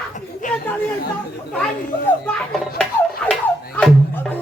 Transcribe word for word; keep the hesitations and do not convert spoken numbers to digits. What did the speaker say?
என் தலையெழுத்தா? பாவி, பாவி. ஐயோ.